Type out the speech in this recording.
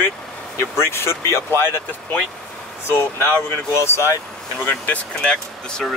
Your brakes should be applied at this point. So now we're going to go outside and we're going to disconnect the service.